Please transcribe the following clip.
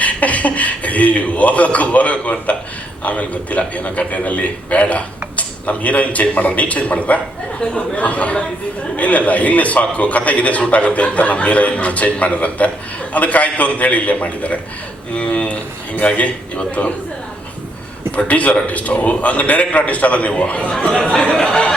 ಅಯ್ಯೋ, ಹೋಗ್ಬೇಕು ಹೋಗ್ಬೇಕು ಅಂತ. ಆಮೇಲೆ ಗೊತ್ತಿಲ್ಲ ಏನೋ ಕಥೆಯಲ್ಲಿ ಬೇಡ, ನಮ್ಮ ಹೀರೋಯಿನ್ ಚೇಂಜ್ ಮಾಡೋದು, ನೀವು ಚೇಂಜ್ ಮಾಡಿದ್ರ? ಇಲ್ಲ ಇಲ್ಲ, ಇಲ್ಲಿ ಸಾಕು, ಕತೆಗೆ ಇದೇ ಸೂಟ್ ಆಗುತ್ತೆ ಅಂತ ನಮ್ಮ ಹೀರೋಯಿನ್ ಚೇಂಜ್ ಮಾಡಿದ್ರಂತೆ. ಅದಕ್ಕಾಯ್ತು ಅಂತೇಳಿ ಇಲ್ಲೇ ಮಾಡಿದ್ದಾರೆ. ಹಿಂಗಾಗಿ ಇವತ್ತು ಪ್ರೊಡ್ಯೂಸರ್ ಆರ್ಟಿಸ್ಟು, ಹಂಗೆ ಡೈರೆಕ್ಟರ್ ಆರ್ಟಿಸ್ಟ್ ಅಲ್ಲ ನೀವು.